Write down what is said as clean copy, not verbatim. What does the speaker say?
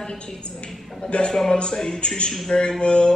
He treats me. That's what I'm gonna say. He treats you very well.